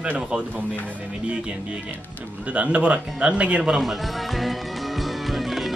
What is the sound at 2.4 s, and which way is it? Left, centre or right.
A man's voice, right.